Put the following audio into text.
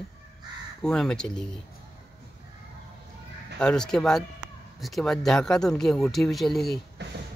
कुएं में चली गई। और उसके बाद झाँका तो उनकी अंगूठी भी चली गई।